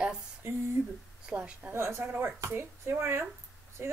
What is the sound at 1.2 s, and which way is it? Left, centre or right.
Speech, centre.